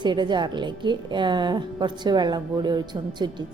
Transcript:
മിക്സിയുടെ ജാറിലേക്ക് കുറച്ച് വെള്ളം കൂടി ഒഴിച്ചൊന്ന് ചുറ്റിച്ച്.